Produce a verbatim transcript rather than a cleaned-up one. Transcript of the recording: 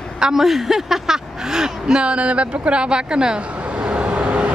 A mãe... Não, não, não vai procurar a vaca, não.